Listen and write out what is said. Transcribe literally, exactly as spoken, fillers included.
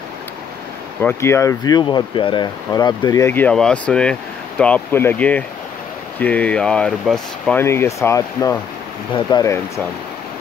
बाकी यार व्यू बहुत प्यारा है और आप दरिया की आवाज़ सुने तो आपको लगे कि यार बस पानी के साथ ना बहता रहे इंसान।